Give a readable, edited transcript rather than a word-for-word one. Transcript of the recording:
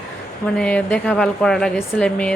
মানে দেখাভাল করা লাগে ছেলে মেয়ে।